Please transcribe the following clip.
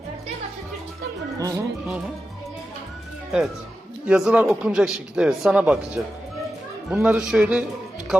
Atatürk'ten mi? Evet. Yazılar okunacak şekilde. Evet, sana bakacak. Bunları şöyle.